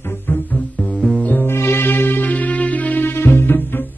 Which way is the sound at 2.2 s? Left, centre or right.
Left.